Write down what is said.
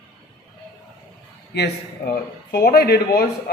Yes, so what I did was